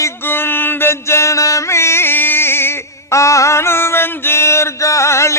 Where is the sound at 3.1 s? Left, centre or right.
Left.